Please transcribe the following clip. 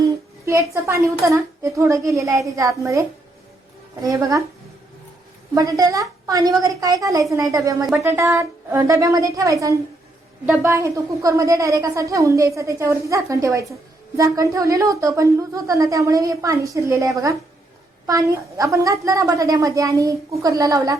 प्लेटचं पाणी होतं ना, ते थोडं गेलेलं आहे त्याच्या आतमध्ये. तर हे बघा, बटाट्याला पाणी वगैरे काय घालायचं नाही डब्यामध्ये. बटाटा डब्यामध्ये ठेवायचा आणि डब्बा आहे तो कुकरमध्ये डायरेक्ट असा ठेवून द्यायचा, त्याच्यावरती झाकण ठेवायचं. झाकण ठेवलेलं होतं पण लूज होतं ना, त्यामुळे हे पाणी शिरलेलं आहे बघा. पाणी आपण घातलं ना बटाट्यामध्ये आणि कुकरला लावला.